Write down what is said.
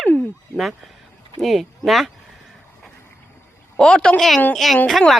นะ นี่นะ โอ้ ตรงแอ่งข้างหลัง